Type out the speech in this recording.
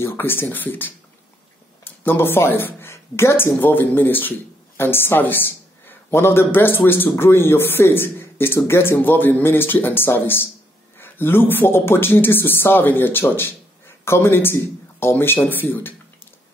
Your Christian faith. Number 5, get involved in ministry and service. One of the best ways to grow in your faith is to get involved in ministry and service. Look for opportunities to serve in your church, community, or mission field.